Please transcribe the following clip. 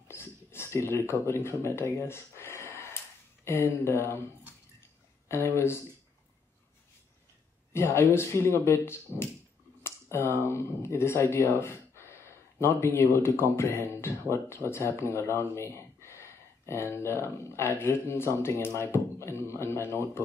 Still recovering from it, I guess. And I was feeling a bit this idea of not being able to comprehend what's happening around me. And I had written something in my book, in my notebook.